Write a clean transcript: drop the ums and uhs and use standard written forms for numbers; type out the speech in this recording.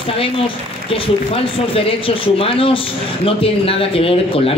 Sabemos que sus falsos derechos humanos no tienen nada que ver con la